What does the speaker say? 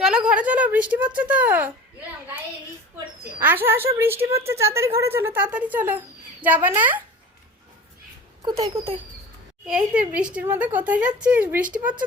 চলো ঘরে চলো, বৃষ্টি পড়ছে তো। আসো আসো, বৃষ্টি পড়ছে, তাড়াতাড়ি ঘরে চলো, তাড়াতাড়ি চলো। যাবা না? কোথায় কোথায়? এই তুই বৃষ্টির মধ্যে কোথায় যাচ্ছিস? বৃষ্টি পড়ছে।